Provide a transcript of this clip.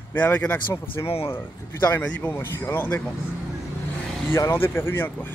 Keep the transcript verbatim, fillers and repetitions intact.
Mais avec un accent forcément, euh, que plus tard il m'a dit, bon, moi je suis irlandais, quoi. Il est irlandais péruvien, quoi.